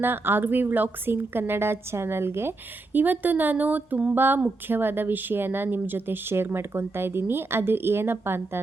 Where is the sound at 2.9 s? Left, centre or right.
Right.